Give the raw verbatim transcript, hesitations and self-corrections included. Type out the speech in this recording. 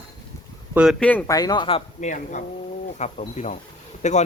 เปิดเพลงไปเนาะครับ แม่นครับ โอ้ครับผมพี่น้อง แต่ก่อน